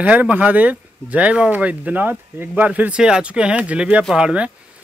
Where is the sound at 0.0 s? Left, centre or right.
Right.